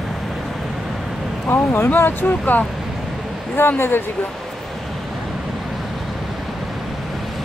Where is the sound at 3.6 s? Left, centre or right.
Left.